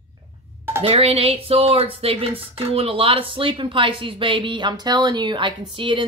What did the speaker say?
They're in 8 Swords. They've been doing a lot of sleeping, Pisces, baby. I'm telling you, I can see it in